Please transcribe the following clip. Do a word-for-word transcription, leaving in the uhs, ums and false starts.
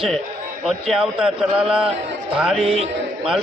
છે. વચ્ચે આવતા ચલાલા, ધારી, માલ.